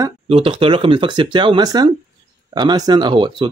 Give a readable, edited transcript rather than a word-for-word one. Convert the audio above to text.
وتختار رقم الفاكس بتاعه مثلا اهو.